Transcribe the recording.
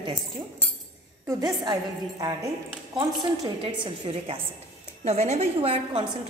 Test tube. To this I will be adding concentrated sulfuric acid. Now whenever you add concentrated